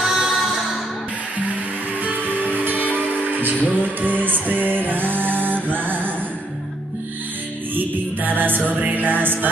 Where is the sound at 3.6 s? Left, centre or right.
Right.